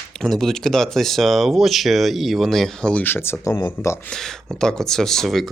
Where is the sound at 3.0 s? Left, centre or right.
Left.